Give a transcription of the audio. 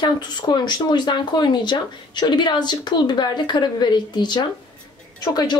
Tuz koymuştum, o yüzden koymayacağım. Şöyle birazcık pul biberle karabiber ekleyeceğim. Çok acı